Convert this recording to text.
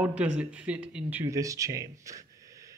Does it fit into this chain?